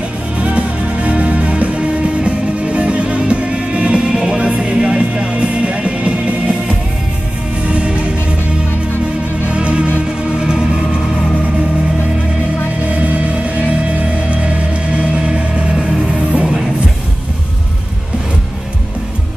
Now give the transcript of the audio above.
I want to see you guys dance, okay?